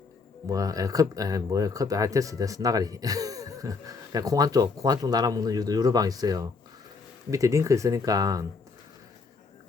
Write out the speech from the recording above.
뭐야, 컵, 뭐야, 컵, 아, 됐어, 됐어, 나가리. 그냥 콩 한쪽 나눠 먹는 유료방 있어요. 밑에 링크 있으니까.